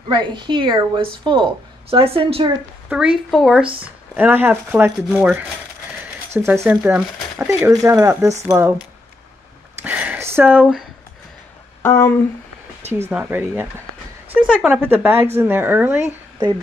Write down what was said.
Right here was full. So I sent her 3/4, and I have collected more since I sent them. I think it was down about this low. So, tea's not ready yet. Seems like when I put the bags in there early, they